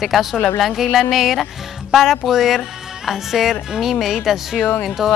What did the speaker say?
Caso la blanca y la negra, para poder hacer mi meditación en toda